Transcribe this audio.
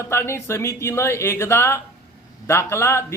पडताळणी समितीनं एकदा दाखला.